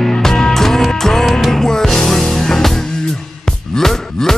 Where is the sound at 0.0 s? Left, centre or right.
Centre.